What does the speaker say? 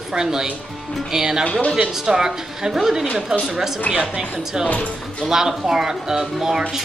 Friendly, and I really didn't even post a recipe, I think, until the latter part of March.